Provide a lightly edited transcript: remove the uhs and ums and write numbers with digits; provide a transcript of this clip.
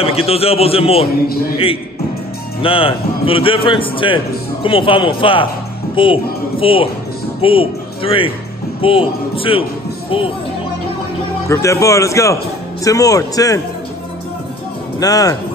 Get those elbows in more. 8, 9, feel the difference? 10. Come on, 5 more. 5, pull, 4, pull, 3, pull, 2, pull. Grip that bar, let's go. 10 more, 10, 9.